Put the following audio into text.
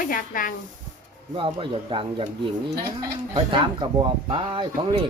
อยากดัง ว่าบ่อยากดังอยากยิ่งนี่นะไปถามก็บอกไปของเลข